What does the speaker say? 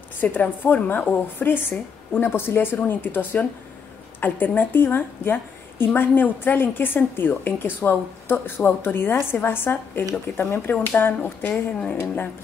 Se transforma o ofrece una posibilidad de ser una institución alternativa, ¿ya? Y más neutral, ¿en qué sentido? En que su autoridad se basa en lo que también preguntaban ustedes en las